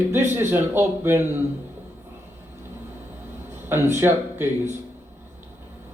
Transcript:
If this is an open and shut case,